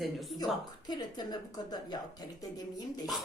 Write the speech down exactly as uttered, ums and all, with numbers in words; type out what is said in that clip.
Bak. Yok, T R T'me bu kadar, ya T R T demeyeyim de işte.